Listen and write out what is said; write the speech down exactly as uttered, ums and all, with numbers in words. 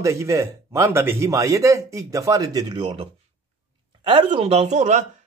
Ve Manda ve Himaye de ilk defa reddediliyordu. Erzurum'dan sonra